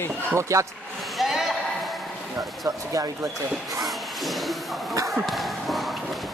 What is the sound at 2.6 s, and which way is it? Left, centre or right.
Speech, right.